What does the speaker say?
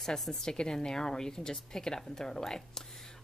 Excess and stick it in there, or you can just pick it up and throw it away.